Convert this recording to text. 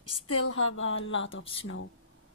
Still have a lot of snow.